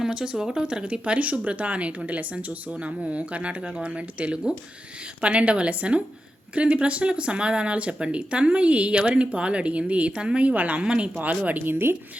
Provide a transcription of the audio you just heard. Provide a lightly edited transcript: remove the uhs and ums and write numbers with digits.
మనం వచ్చేసి 1వ తరగతి పరిశుభ్రత అనేటువంటి లెసన్ చూస్తున్నాము. Karnataka government Telugu 12వ lesson. క్రింది ప్రశ్నలకు సమాధానాలు చెప్పండి. తన్మయి ఎవరిని పాలు అడిగింది? తన్మయి వాళ్ళ అమ్మని పాలు అడిగింది.